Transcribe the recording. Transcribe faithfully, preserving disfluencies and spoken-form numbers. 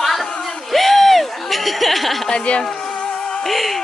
Aja.